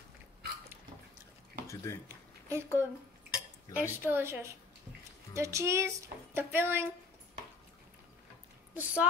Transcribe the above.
What you think? It's good. It's delicious. The cheese, the filling, the sauce.